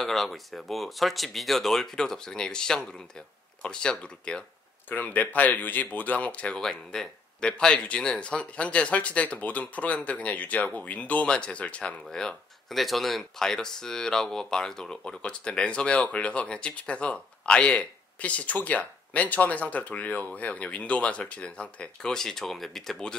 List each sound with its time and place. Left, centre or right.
0.0 s speech: centre